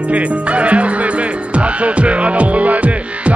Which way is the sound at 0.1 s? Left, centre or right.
Right.